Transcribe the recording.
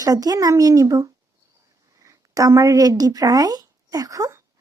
দিয়ে নামিয়ে নিব। তো আমার রেডি প্রায়, দেখো।